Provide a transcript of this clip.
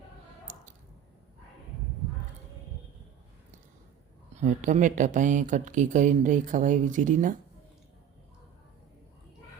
હવે ટમેટા પાસે કટકી કરીને રાખ્યા હોય વીજળીના.